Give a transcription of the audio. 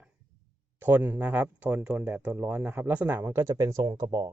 ทนนะครับ ทนแดดทนร้อนนะครับ ลักษณะมันก็จะเป็นทรงกระบอก